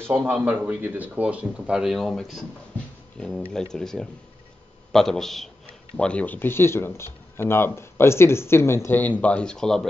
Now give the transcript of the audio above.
Sonnhammer, who will give this course in comparative genomics in later this year. But that was while he was a PhD student, and now, but it's still maintained by his collaborators.